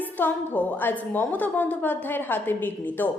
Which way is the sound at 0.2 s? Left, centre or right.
Left.